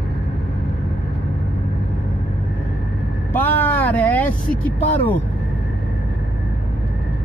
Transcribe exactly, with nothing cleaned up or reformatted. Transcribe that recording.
Parece que parou.